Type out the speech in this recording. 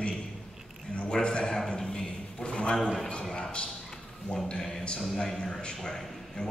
Me? You know, what if that happened to me? What if my world collapsed one day in some nightmarish way? And